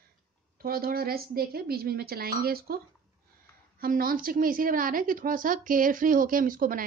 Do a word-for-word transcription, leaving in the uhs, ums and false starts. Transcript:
थोड़ा थोड़ा रेस्ट देके बीच बीच में चलाएंगे इसको। हम नॉन स्टिक में इसीलिए बना रहे हैं कि थोड़ा सा केयर फ्री होके हम इसको बनाएं।